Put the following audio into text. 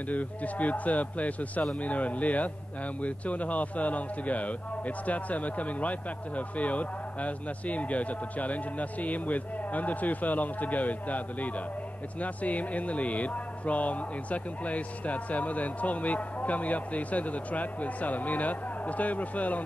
To dispute third place with Salamina and Leah, and with 2.5 furlongs to go, it's Stazzema coming right back to her field as Nassim goes up the challenge, and Nassim with under 2 furlongs to go is now the leader. It's Nassim in the lead from in second place Stazzema, then Tommy coming up the centre of the track with Salamina. Just over a furlong.